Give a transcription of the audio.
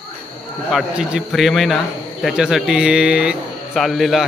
पाठची जी frame आहे ना त्याच्यासाठी हे चाललेलं.